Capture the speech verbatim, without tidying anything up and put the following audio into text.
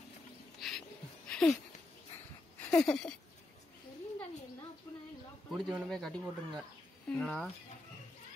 பிடிச்ச ஒண்ணுமே கட்டி போட்டுருங்க. என்னடா?